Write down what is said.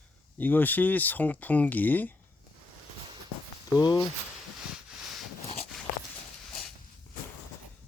이것이 송풍기, 또.